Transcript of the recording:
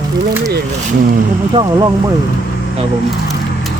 ลงไม่เองเลย ผมชอบเอาล่องเมื่อ ครับผม